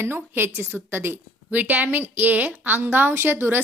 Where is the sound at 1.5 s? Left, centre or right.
Right.